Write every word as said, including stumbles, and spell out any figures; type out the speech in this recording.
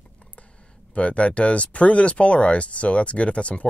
But that does prove that it's polarized, so that's good if that's important.